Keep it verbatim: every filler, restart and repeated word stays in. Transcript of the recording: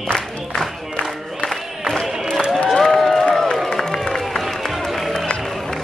Eiffel Tower.